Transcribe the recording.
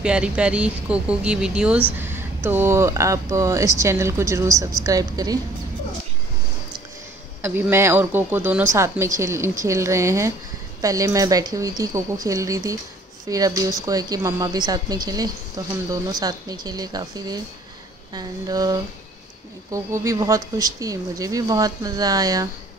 प्यारी प्यारी कोको की वीडियोस, तो आप इस चैनल को ज़रूर सब्सक्राइब करें। अभी मैं और कोको दोनों साथ में खेल रहे हैं। पहले मैं बैठी हुई थी, कोको खेल रही थी, फिर अभी उसको है कि मम्मा भी साथ में खेले, तो हम दोनों साथ में खेले काफ़ी देर। एंड कोको भी बहुत खुश थी, मुझे भी बहुत मज़ा आया।